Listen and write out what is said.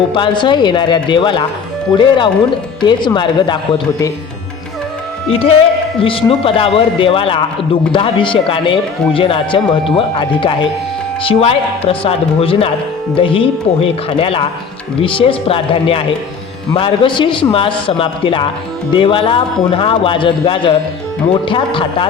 गोपांसह येणाऱ्या देवाला पुढे राहून तेच मार्ग दाखवत होते. इथे विष्णुपदावर देवाला दुग्धाभिषेकाने पूजनाचे महत्त्व अधिक आहे. शिवाय प्रसाद भोजनात दही पोहे खाण्याला विशेष प्राधान्य आहे. मार्गशीर्ष मास समाप्तीला देवाला पुन्हा वाजत गाजत मोठ्या थाटात.